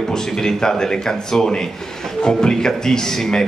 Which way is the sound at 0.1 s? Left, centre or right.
Centre.